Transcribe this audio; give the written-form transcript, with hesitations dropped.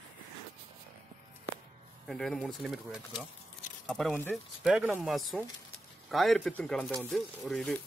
2-3 centimetre எடுத்துக்கிறோம். அப்புறம் வந்து ஸ்பேகனம் மாசும் காயர் பித்தும் கலந்த வந்து ஒரு இது.